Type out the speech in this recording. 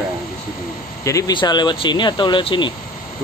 Ya, di sini. Jadi bisa lewat sini atau lewat sini?